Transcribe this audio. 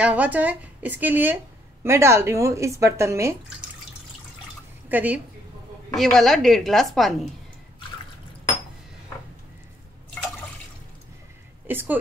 कहवा चाय। इसके लिए मैं डाल रही हूँ इस बर्तन में करीब ये वाला 1.5 ग्लास पानी। इसको